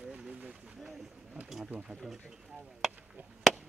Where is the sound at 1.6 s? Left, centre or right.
Right.